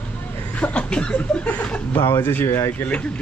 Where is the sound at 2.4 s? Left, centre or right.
Left.